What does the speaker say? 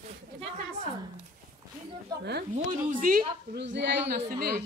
মুই রুজি। রুজি আই। না।